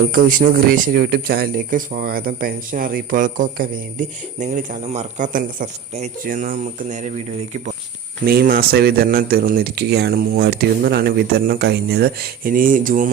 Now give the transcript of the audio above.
നിങ്ങൾക്ക് Vishnu creation YouTube ചാനലിലേക്ക് സ്വാഗതം. പെൻഷൻ അറിയിപ്പുകൾക്കൊക്കെ വേണ്ടി നിങ്ങൾ ചാനൽ മറക്കാതെ തന്നെ സബ്സ്ക്രൈബ് ചെയ്യുന്ന. നമുക്ക് നേരെ വീഡിയോയിലേക്ക് പോകാം. മെയ് മാസ വിതരണം തീർന്നിരിക്കുകയാണ്. 3200 വിതരണം കഴിഞ്ഞത്. ഇനി ജൂൺ.